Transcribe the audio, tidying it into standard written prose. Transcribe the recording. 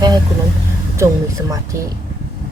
ค่ให้คุณนั้นจงมีสมาธิ